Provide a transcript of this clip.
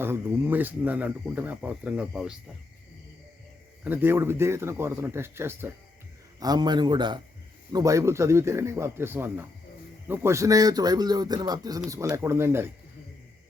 అసలు ఉమ్మేసిన దాన్ని అంటుకుంటే అపవిత్రంగా భావిస్తారు. కానీ దేవుడు విధేయతను కోరుతున్న టెస్ట్ చేస్తాడు. ఆ అమ్మాయిని కూడా నువ్వు బైబిల్ చదివితేనే నీకు బాప్తీసం అన్నావు. నువ్వు క్వశ్చన్ అయ్యొచ్చు, బైబిల్ చదివితేనే బాప్తీసం తీసుకోవాలి, ఎక్కడ ఉందండి అది?